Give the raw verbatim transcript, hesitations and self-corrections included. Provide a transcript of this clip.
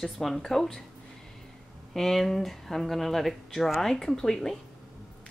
Just one coat, and I'm gonna let it dry completely.